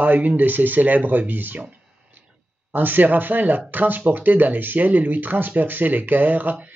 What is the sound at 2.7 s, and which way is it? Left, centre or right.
Speech, right.